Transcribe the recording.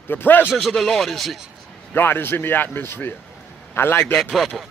The presence of the Lord is here. God is in the atmosphere. I like that purple.